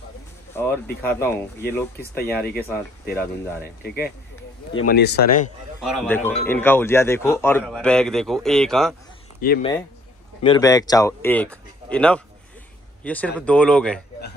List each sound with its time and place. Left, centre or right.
0.5 s speech: centre
4.8 s speech: left
5.8 s a man's voice: centre
9.4 s speech: left
10.4 s a man's voice: centre